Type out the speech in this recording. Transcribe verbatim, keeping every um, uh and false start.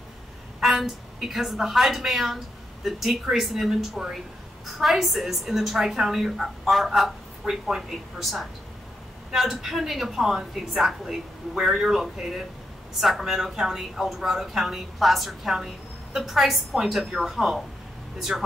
And because of the high demand, the decrease in inventory, prices in the Tri-County are up three point eight percent. Now, depending upon exactly where you're located, Sacramento County, El Dorado County, Placer County, the price point of your home. Is your home